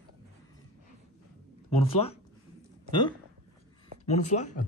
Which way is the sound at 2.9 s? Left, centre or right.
Centre.